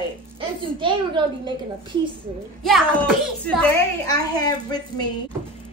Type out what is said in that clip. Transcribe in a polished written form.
And today we're gonna be making a pizza. Yeah, a pizza. Today I have with me.